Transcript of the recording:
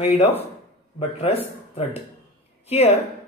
Made of buttress thread. Here